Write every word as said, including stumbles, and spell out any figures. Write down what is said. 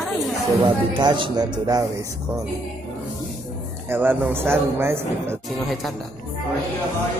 Seu habitat natural é a escola. Ela não sabe mais o que fazer. Ensino retardado.